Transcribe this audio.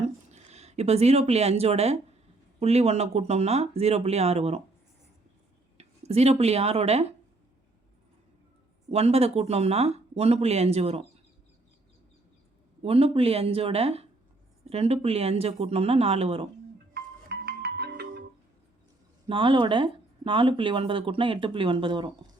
இப்போ 0.5ஓட 0.1 கூட்டினோம்னா 0.6 வரும். 0.6ஓட 9 கூட்டினோம்னா 1.5 வரும். 1.5ஓட 2.5 கூட்டினோம்னா 4 வரும். 4ஓட 4.9 கூட்டினா 8.9 வரும்.